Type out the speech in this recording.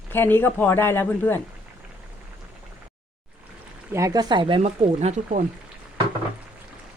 แค่นี้ก็พอได้แล้วเพื่อนๆ ยายก็ใส่ใบมะกรูดนะทุกคน